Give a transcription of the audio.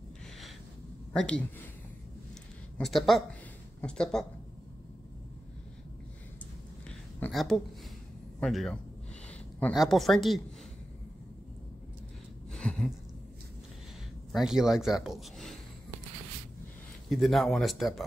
Frankie, want to step up? Want to step up? Want an apple? Where'd you go? Want an apple, Frankie? Frankie likes apples. He did not want to step up.